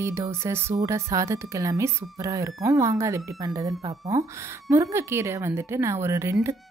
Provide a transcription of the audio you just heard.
தோசை, சூடாக சாதத்துக்கு எல்லாமே சூப்பராக இருக்கும். வாங்க அது எப்படி பண்ணுறதுன்னு பார்ப்போம். முருங்கைக்கீரை வந்துட்டு நான் ஒரு 2